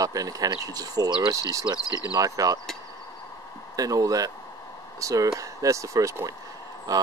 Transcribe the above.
Up and it can actually just fall over, so you still have to get your knife out and all that. So that's the first point.